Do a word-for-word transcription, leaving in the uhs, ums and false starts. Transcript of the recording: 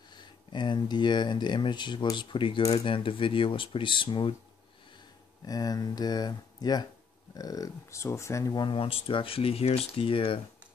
And the uh, and the image was pretty good, and the video was pretty smooth. And uh, yeah, uh, so if anyone wants to actually, here's the uh,